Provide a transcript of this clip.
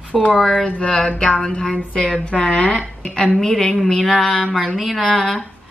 For the Galentine's Day event. I'm meeting Mina, Marlena,